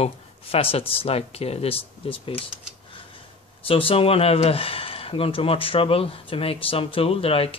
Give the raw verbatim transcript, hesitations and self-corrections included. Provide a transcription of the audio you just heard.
Facets like uh, this this piece. So someone have uh, gone through much trouble to make some tool that I